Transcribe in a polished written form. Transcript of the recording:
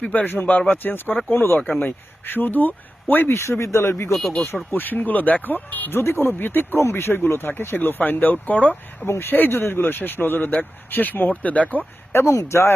Preparation বারবার change করার কোনো দরকার নাই। শুধু ওই বিশ্ববিদ্যালয়ের বিগত বছর কোশ্চেনগুলো দেখো, যদি কোনো ব্যতিক্রম বিষয়গুলো থাকে সেগুলো ফাইন্ড আউট করো এবং সেই জিনিসগুলো শেষ নজরে দেখ, শেষ মুহূর্তে দেখো এবং যা।